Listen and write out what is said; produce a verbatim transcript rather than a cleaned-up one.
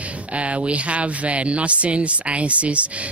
Uh, we have uh, nursing sciences.